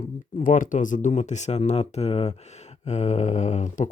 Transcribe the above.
Варто задуматися над.